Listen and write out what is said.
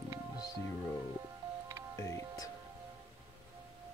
0 8.